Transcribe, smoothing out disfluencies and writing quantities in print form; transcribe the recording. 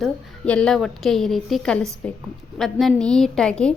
ಎಲ್ಲ ಒಟ್ಟಿಗೆ ಈ ರೀತಿ ಕಲಿಸ್ಬೇಕು. ಅದನ್ನ ನೀಟಾಗಿ.